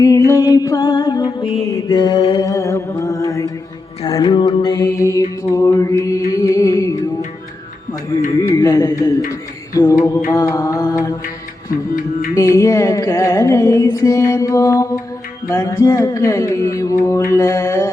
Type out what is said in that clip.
இளைப்பாறும் இதமாய் கருணை பொழியும் வள்ளல் பெருமான் புண்ணிய கரை சேர்வோம் மஞ்ச கலி உல.